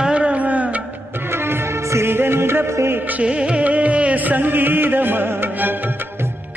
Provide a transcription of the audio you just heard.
சில்லென்ற பேச்சே சங்கீதமா.